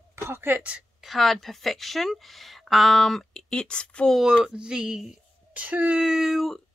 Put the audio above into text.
Pocket Card Perfection. It's for the two